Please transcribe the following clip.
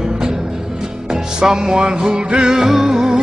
Someone who'll do.